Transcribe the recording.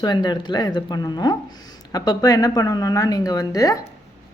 So இந்த இடத்துல இது பண்ணணும். அப்பப்போ என்ன பண்ணணும்னா நீங்கள் வந்து